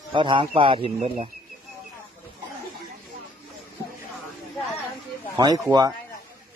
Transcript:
เขาถางป่าถิ่มเบิดแล้ว หอยขัว